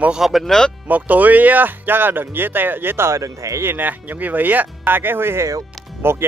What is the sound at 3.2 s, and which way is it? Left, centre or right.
Speech, right.